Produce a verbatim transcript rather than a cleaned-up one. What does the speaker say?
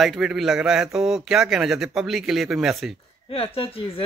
Light weight भी लग रहा है, तो क्या कहना चाहते हैं पब्लिक के लिए कोई मैसेज? ये अच्छा चीज़ है।